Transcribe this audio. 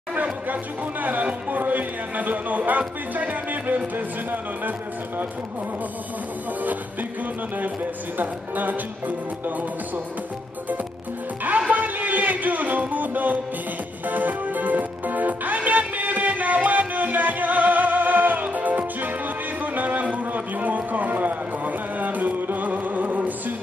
Bụ ka Chukwu nara mkpụrụ ya na dọnụ akpịcha ya mmiri ebezina nọ n'ebezina, biko nọ na-ebezina na Chukwu nọ nso. Akwa lili juru m n'obi, anya mmiri na nwanụ na ya. Chukwu biko nara mkpụrụ obi nwoke ọma ka ọ nara n'udo.